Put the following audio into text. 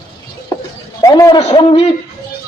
অমর সঙ্গীত।